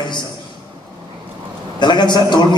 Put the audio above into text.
Sir. Thilakan sir told me.